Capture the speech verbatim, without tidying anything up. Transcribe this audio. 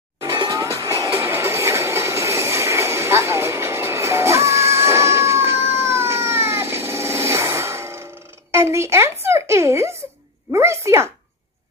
Uh-oh. And the answer is Mauricia.